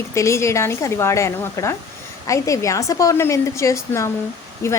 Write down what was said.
తెలియజేయడానికి అది వాడాను అక్కడ. అయితే వ్యాస పౌర్ణమి ఎందుకు చేస్తున్నాము?